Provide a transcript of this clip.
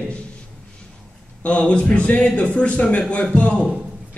Was presented the first time at Waipahu.